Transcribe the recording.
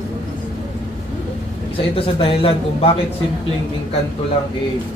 Isa ito sa dahilan kung bakit simpleng engkanto lang eh.